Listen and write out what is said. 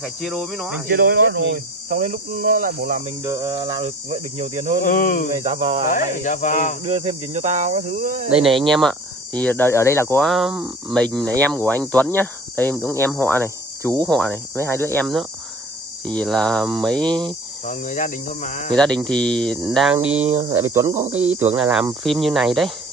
Phải chia đôi với nó. Mình chia đôi nó rồi. Xong đến lúc nó lại bảo là mình được làm được vậy được nhiều tiền hơn. Mày giả vờ đấy, giả vờ đưa thêm tiền cho tao các thứ ấy. Đây này anh em ạ. Thì ở đây là có mình là em của anh Tuấn nhá. Đây đúng em họ này, chú họ này với hai đứa em nữa. Thì là mấy người gia đình thôi mà. Người gia đình thì đang đi, tại vì Tuấn có cái ý tưởng là làm phim như này đấy.